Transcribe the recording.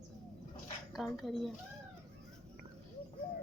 Kankaria.